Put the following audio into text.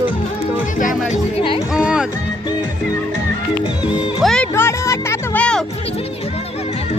Camera. ओइ डढ्यो, तातो भयो।